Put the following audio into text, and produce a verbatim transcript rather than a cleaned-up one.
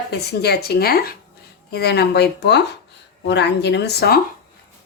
பிசைஞ்சாச்சுங்க. இதை நம்ம இப்போது ஒரு அஞ்சு நிமிஷம்.